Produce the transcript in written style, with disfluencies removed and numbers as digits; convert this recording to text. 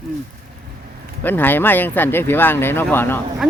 เพิ่นให้มาจังซั่นจังสิว่างไดเนาะพ่อเนาะ อัน